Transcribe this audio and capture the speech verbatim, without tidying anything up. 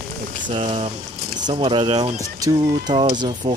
It's um, somewhere around two thousand four.